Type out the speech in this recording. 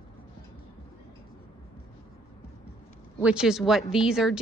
which is what these are